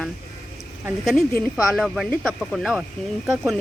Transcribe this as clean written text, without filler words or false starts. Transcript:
అందుకని దీన్ని ఫాలో అవ్వండి, తప్పకుండా వస్తుంది. ఇంకా కొన్ని.